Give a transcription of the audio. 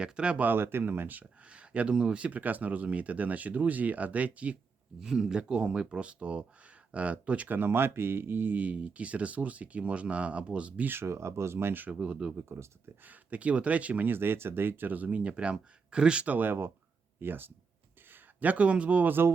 Як треба, але тим не менше. Я думаю, ви всі прекрасно розумієте, де наші друзі, а де ті, для кого ми просто точка на мапі і якийсь ресурс, який можна або з більшою, або з меншою вигодою використати. Такі от речі, мені здається, дають це розуміння прям кришталево ясно. Дякую вам за увагу.